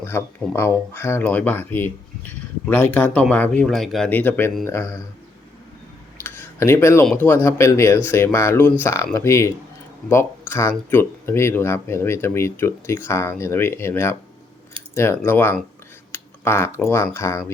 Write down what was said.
นะครับ ผมเอา500 บาทพี่ รายการต่อมาพี่รายการนี้จะเป็น อันนี้เป็นหลวงพ่อทวดครับเป็นเหรียญเสมารุ่น3นะพี่บล็อกคางจุดนะพี่ดูครับเห็นไหมพี่จะมีจุดที่คางเห็นไหมพี่เห็นไหมครับ เนี่ยระหว่าง ปากระหว่างคาง